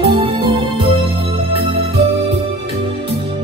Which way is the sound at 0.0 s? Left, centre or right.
Centre.